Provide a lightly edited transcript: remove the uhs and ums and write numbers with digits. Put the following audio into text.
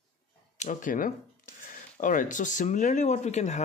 Okay, no? All right, so similarly what we can have